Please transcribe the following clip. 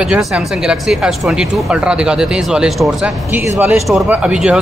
जो है Samsung Galaxy S22 Ultra दिखा देते हैं इस वाले स्टोर से कि इस वाले स्टोर पर अभी जो है।